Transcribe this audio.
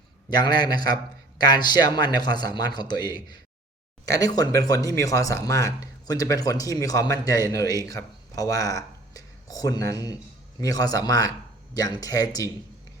อย่างแรกนะครับ การเชื่อมั่นในความสามารถของตัวเอง การที่คุณเป็นคนที่มีความสามารถ คุณจะเป็นคนที่มีความมั่นใจในตัวเองครับ เพราะว่า คุณนั้นมีความสามารถอย่างแท้จริง